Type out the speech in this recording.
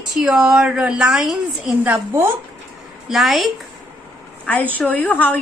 Your lines in the book, like I'll show you how.